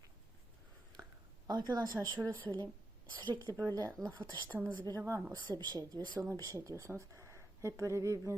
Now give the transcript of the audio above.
Arkadaşlar şöyle söyleyeyim. Sürekli böyle laf atıştığınız biri var mı? O size bir şey diyor, siz ona bir şey diyorsunuz. Hep böyle birbirinize